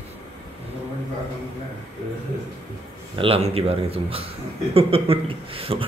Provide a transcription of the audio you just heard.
நல்லா அமுக்கி பாருங்க சும்மா.